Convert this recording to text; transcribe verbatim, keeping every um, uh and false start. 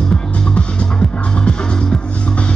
(no speech)